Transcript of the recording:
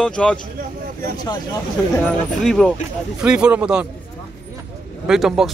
Don't charge. Free, bro. Free for Ramadan. Made unbox.